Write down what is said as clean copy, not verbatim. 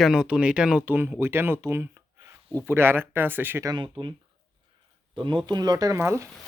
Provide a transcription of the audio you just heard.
এটা নতুন, এটা নতুন, ওইটা নতুন, উপরে আর একটা আছে সেটা নতুন। তো নতুন লটের মাল।